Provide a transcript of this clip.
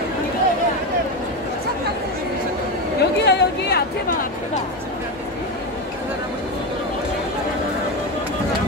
여기야, 여기 앞에 봐, 앞에 봐.